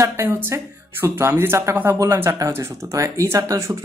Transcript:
চারটাই হচ্ছে সূত্র। আমি যে চারটা কথা বললাম, চারটা হচ্ছে সূত্র। তো এই চারটা সূত্র।